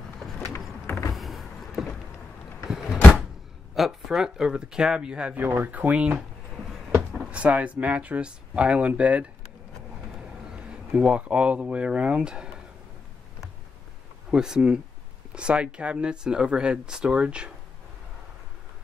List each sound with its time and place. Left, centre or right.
0.8 s power windows: left
1.1 s vehicle: centre
2.6 s door: centre
3.7 s speech: centre
5.4 s speech: right
7.2 s speech: centre
10.9 s speech: centre
14.3 s speech: centre